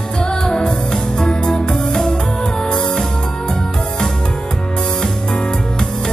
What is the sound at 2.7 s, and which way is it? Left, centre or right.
Music, left.